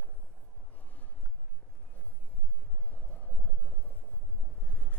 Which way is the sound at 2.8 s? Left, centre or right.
Left.